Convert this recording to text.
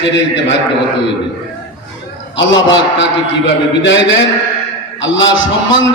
ছেড়ে দিতে বাধ্য হতে হইবে। আল্লাহ পাক কাকে কিভাবে বিদায় দেন, আল্লাহ সম্মান।